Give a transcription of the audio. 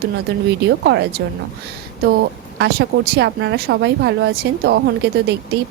নতুন ভিডিও করার জন্য। তো আশা করছি আপনারা সবাই ভালো আছেন। তো অহনকে তো দেখতেই